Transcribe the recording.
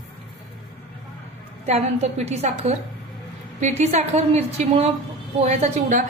त्यानंतर पिठी साखर. पिठी साखर मिरचीमुळं पोह्याचा चिवडा.